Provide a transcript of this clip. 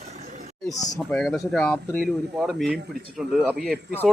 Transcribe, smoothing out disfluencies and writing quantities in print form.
അപ്പോൾ ഏകദേശം രാത്രിയിൽ ഒരുപാട് മീൻ പിടിച്ചിട്ടുണ്ട്. അപ്പോൾ ഈ എപ്പിസോഡ്.